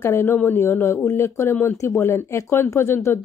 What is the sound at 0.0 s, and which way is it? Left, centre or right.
Speech, left.